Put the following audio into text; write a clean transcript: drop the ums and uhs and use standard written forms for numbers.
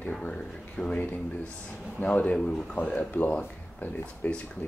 They were curating this, nowadays we would call it a blog, but it's basically